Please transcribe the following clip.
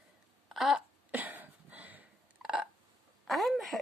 I'm